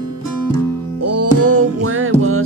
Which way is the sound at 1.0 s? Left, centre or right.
Right.